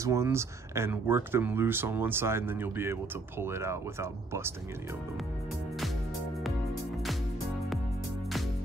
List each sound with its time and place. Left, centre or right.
0.0 s speech: centre